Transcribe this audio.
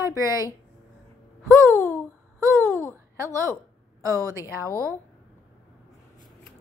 Library. Hoo, hoo. Hello, oh, the owl.